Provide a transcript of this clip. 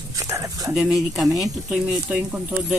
De medicamentos, estoy en control de